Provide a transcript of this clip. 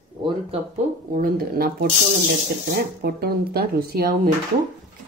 1 cup உளுந்து, நான் பொட்டு உளுந்து எடுத்துருக்கிறேன். பொட்டு உளுந்து தான் ருசியாகவும் இருக்கும்.